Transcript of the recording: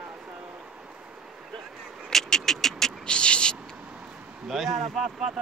یار عباس پاتا۔